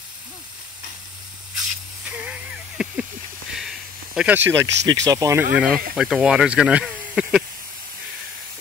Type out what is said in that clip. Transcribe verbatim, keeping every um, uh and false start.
Like how she like sneaks up on it, you know? Like the water's gonna...